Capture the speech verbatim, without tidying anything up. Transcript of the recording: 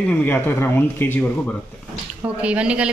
ನಿಮಗೆ ಹತ್ರ ಹತ್ರ ಒಂದು ಕೆ ಜಿವರೆಗೂ ಬರುತ್ತೆ. ఓకే, ఇవన్నీ కలిపి.